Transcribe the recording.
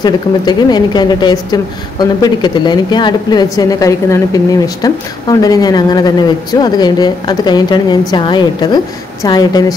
എടുക്കുമ്പോഴത്തേക്കും എനിക്കതിന്റെ ടേസ്റ്റും ഒന്നും പിടിക്കത്തില്ല. എനിക്ക് അടുപ്പിൽ വെച്ച് തന്നെ കഴിക്കുന്നതാണ് പിന്നെയും ഇഷ്ടം. അതുകൊണ്ട് തന്നെ ഞാൻ അങ്ങനെ തന്നെ വെച്ചു. അത് കഴിഞ്ഞിട്ടാണ് ഞാൻ ചായ ഇട്ടത്. ചായ ഇട്ടതിന്.